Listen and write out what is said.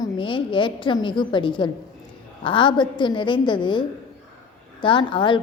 ஏற்றமிகு படிகள். ஆபத்து நிறைந்தது தான்.